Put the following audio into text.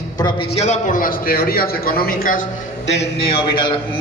Propiciada por las teorías económicas del